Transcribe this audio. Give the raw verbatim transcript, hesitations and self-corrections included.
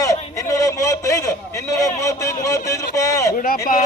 ಇನ್ನೂರ ಮೂವತ್ತೈದು, ಇನ್ನೂರ ಮೂವತ್ತೈದು, ಮೂವತ್ತೈದು ರೂಪಾಯಿ. ಬಿಡಪ್ಪ.